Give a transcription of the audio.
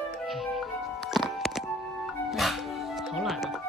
哎呀，好懒哦。